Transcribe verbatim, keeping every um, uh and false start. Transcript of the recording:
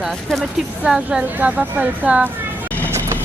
Chcemy chipsa, żelka, wafelka.